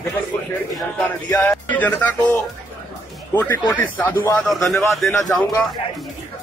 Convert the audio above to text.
जबलपुर शहर की जनता ने दिया है। जनता को कोटि कोटि साधुवाद और धन्यवाद देना चाहूंगा।